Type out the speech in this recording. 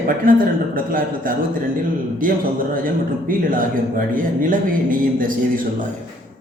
பட்டினத்தார் என்ற படத்தில் 1962இல் டி.எம். சௌந்தரராஜன் மற்றும் பி. லீலா ஆகியோர் பாடிய நிலவே நீ இந்த செய்தி சொல்லாய்.